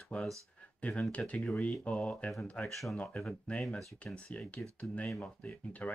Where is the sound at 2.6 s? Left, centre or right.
Centre.